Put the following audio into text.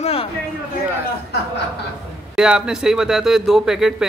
ना। ये आपने सही बताया तो ये 2 पैकेट।